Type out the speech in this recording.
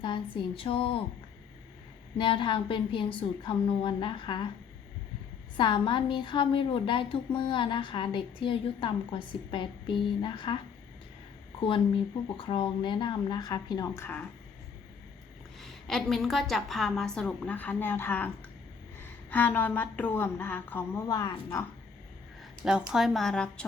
การเสี่ยงโชค แนวทางเป็นเพียงสูตรคำนวณนะคะ สามารถมีเข้ามีหลุดได้ทุกเมื่อนะคะ เด็กที่อายุต่ำกว่า 18 ปีนะคะ ควรมีผู้ปกครองแนะนำนะคะ พี่น้องค่ะ แอดมินก็จะพามาสรุปนะคะ แนวทางฮานอยมัดรวมนะคะของเมื่อวานเนาะแล้วค่อยมารับชม